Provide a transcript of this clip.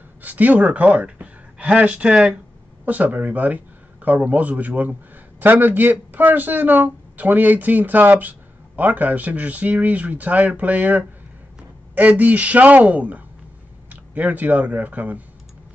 Steal her card. Hashtag, what's up, everybody? Cardboard Moses with you, welcome. Time to get personal. 2018 Topps Archive Signature Series, retired player Edition. Guaranteed autograph coming.